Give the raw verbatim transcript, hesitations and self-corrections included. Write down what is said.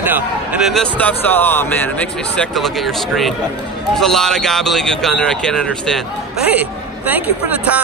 No. And then this stuff's all, oh man, it makes me sick to look at your screen. There's a lot of gobbledygook on there I can't understand. But hey, thank you for the time.